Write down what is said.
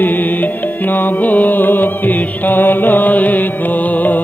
নব কিশলয় গো।